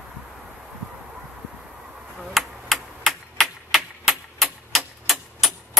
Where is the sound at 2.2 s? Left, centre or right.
Centre.